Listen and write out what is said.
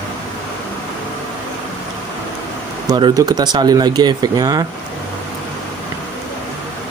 Baru itu kita salin lagi efeknya.